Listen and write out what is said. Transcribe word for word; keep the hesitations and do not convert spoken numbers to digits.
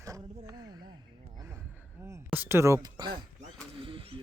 First rope.